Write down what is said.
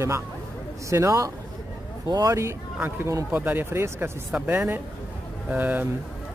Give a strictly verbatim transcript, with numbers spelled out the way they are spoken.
Ma se no fuori anche con un po' d'aria fresca si sta bene. Ehm,